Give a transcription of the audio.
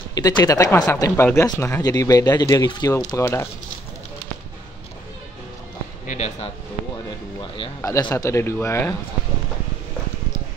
Itu cerita tek masang tempered glass, nah jadi beda, jadi review produk. Ini ada satu, ada dua ya. Ada satu, ada dua. Yang satu.